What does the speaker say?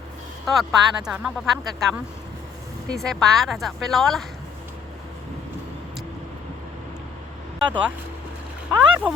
ตอดป๋านะเจ้า น้องประพันธ์ก็กำตี้ใส่ป๋านะเจ้า ไปรอละ ตั๋ว ป๊าด ผม